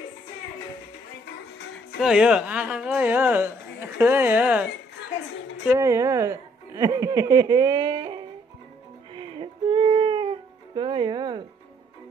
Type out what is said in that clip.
खोइ हो आँखा, खोइ हो, खोइ हो, खोइ हो, खोइ हो।